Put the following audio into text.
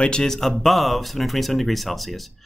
Which is above 727 degrees Celsius.